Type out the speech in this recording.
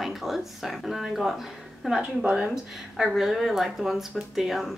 Plain colors. So, and then I got the matching bottoms. I really, really like the ones with the